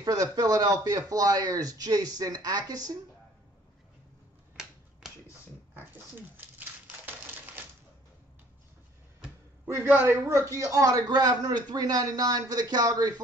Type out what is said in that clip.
For the Philadelphia Flyers, Jason Akeson. Jason Akeson. We've got a rookie autograph, number 399 for the Calgary